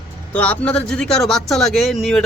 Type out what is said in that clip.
তো আপনাদের যদি কারো বাচ্চা লাগে নিউ।